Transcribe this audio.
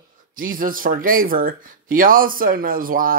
Jesus forgave her, he also knows why.